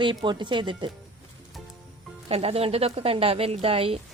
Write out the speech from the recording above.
Report ചെയ്തിട്ട്. കണ്ട, അതുകൊണ്ട് ഇതൊക്കെ കണ്ട വലുതായി.